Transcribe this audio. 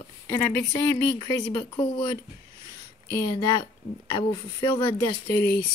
And I've been saying me and Crazy But Cool would, and that I will fulfill that destiny.